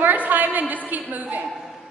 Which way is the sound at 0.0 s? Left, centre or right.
Right.